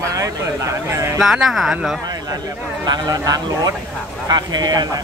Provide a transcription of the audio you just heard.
ไม่เปิดร้านไง ร้านอาหารเหรอ ไม่ร้านล้างรถ car care.